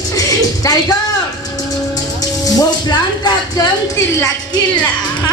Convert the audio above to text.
Tiger, ମୋ ପ୍ଲାନଟା କେମିତି ଲାଗିଲା?